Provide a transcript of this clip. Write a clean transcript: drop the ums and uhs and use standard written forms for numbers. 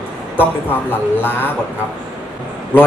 ต้องมีความหลั่นล้าก่อนครับ